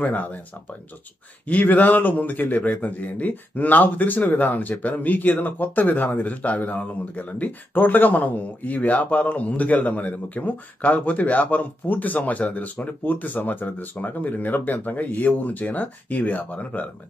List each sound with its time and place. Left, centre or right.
0.0 s a man's voice: left